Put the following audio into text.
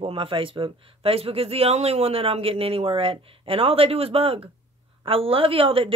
On my Facebook. Facebook is the only one that I'm getting anywhere at, and all they do is bug. I love y'all that do.